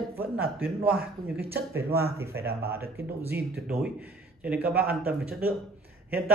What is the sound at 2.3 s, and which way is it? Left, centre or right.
Speech, right.